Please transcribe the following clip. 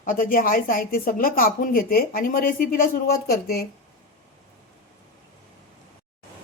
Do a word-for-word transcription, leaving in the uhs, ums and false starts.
आता जे हाय साहित्य सगळं कापून घेते आणि मग रेसिपीला सुरुवात करते.